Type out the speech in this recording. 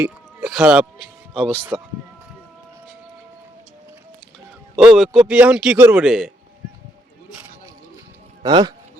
খারাপ অবস্থা। ও কপি এখন কি করবো রে? হ্যাঁ।